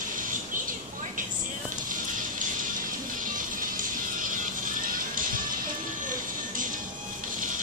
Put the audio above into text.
Can we do more kazoo?